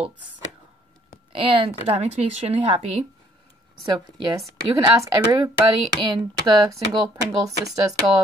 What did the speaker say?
And that makes me extremely happy. So, yes, you can ask everybody in the Single Pringle Sisters.